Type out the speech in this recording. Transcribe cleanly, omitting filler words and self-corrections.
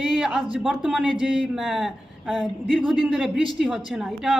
এই আজ বর্তমানে যেই দীর্ঘদিন ধরে বৃষ্টি হচ্ছে না, এটা।